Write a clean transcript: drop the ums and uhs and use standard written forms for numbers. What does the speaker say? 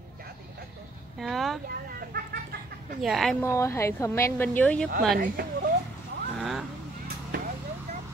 Đó. Bây giờ ai mua thì comment bên dưới giúp mình. Đó.